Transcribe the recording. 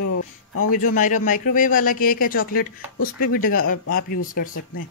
और जो हमारा माइक्रोवेव वाला केक है चॉकलेट, उस पर भी आप यूज़ कर सकते हैं।